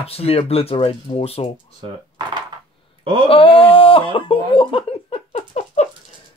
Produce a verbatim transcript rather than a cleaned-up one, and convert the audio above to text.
Absolutely obliterate Warsaw. So. Oh, Oh! one, one.